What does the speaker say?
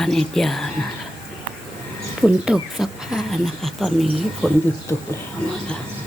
านเอ็ดยานะคะ ฝนตกซักผ้านะคะ ตอนนี้ฝนหยุดตกแล้วนะคะ